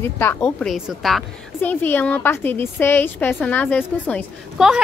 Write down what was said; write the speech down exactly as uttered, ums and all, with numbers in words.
Tá o preço, tá? Enviam a partir de seis peças nas excursões. Corre